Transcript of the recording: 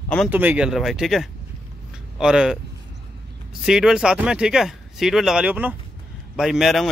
अमन तुम्हें गेल रहा भाई, ठीक है। और सीट बेल्ट साथ में, ठीक है, सीट बेल्ट लगा लियो अपना भाई। मैं रहूँगा।